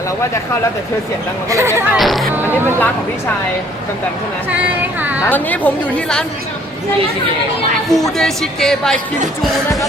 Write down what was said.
เราว่าจะเข้าแล้วแต่เธอเสียงดังเราก็เลยไม่เข้า อันนี้เป็นร้านของพี่ชายแบมแบมใช่ไหม ใช่ค่ะ ตอนนี้ผมอยู่ที่ร้าน บูเดชิเก by คิมจูนะครับ